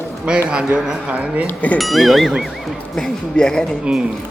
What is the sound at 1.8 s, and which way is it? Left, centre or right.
Speech, centre.